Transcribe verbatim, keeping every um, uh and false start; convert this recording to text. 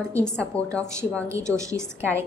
In support of Shivangi Joshi's character.